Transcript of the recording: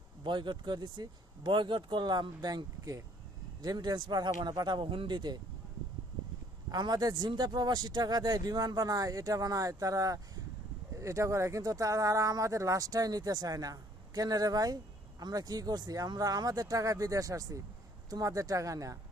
Boycott করে দিছি। Boycott করলাম ব্যাংককে, রেমিটেন্স পাঠাবো না, পাঠাবো হুন্ডিতে। আমাদের জিন্দা প্রবাসী টাকা দেয়, বিমান বানায়, এটা বানায়, তারা এটা করে, কিন্তু তারা আমাদের লাশটাই নিতে চায় না। কেন রে ভাই? আমরা কি করছি? আমরা আমাদের টাকা বিদেশ আসছি, তোমাদের টাকা না।